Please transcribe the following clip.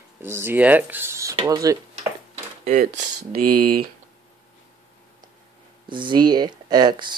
ZX, was it? It's the ZX.